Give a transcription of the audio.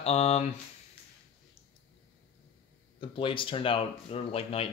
The blades turned out, they're like night